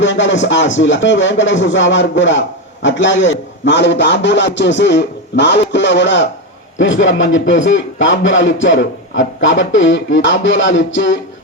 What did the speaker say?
శ్రీ లక్ష్మీ వెంకటేశ్వర స్వామి వారికి కూడా అట్లాగే 4 తాంబూలాలు ఇచ్చేసి 4లో కూడా తీసుకురమ్మని చెప్పేసి తాంబూలాలు ఇచ్చారు. కాబట్టి ఈ తాంబూలాలు ఇచ్చి.